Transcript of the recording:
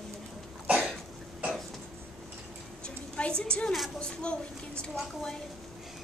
Johnny bites into an apple, slowly begins to walk away.